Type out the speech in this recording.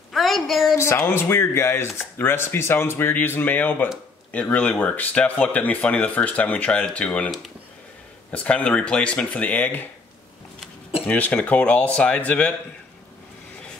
Sounds weird, guys. The recipe sounds weird using mayo, but it really works. Steph looked at me funny the first time we tried it too, and it's kind of the replacement for the egg. You're just going to coat all sides of it.